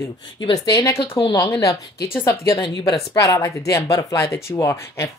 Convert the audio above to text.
You better stay in that cocoon long enough, get yourself together, and you better sprout out like the damn butterfly that you are and